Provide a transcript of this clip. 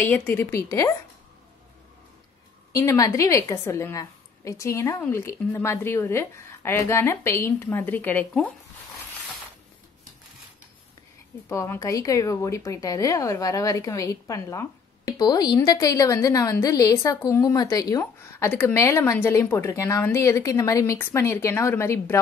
கையை திருப்பிட்டு இந்த மாதிரி வைக்க சொல்லுங்க. வச்சிங்கன்னா உங்களுக்கு இந்த மாதிரி ஒரு அழகான பெயிண்ட் மாதிரி கிடைக்கும். இப்போ அவன் கை கழுவ ஓடி போயிட்டாரு. அவர் வர வரைக்கும் வெயிட் பண்ணலாம். இப்போ இந்த கையில வந்து நான் வந்து லேசா குங்குமத்தையும் அதுக்கு மேல மஞ்சளையும் போட்டிருக்கேன். நான் வந்து எதுக்கு இந்த மாதிரி மிக்ஸ் பண்ணியிருக்கேன்னா ஒரு மாதிரி.